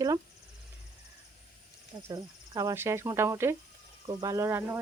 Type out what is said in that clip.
দিলাম। আচ্ছা, খাবার শেষ মোটামুটি, খুব ভালো রান্না।